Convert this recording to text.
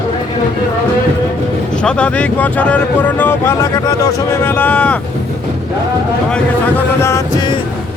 শতাধিক বছরের পুরনো ফালাকাটা দশমী মেলা, সবাইকে স্বাগত জানাচ্ছি।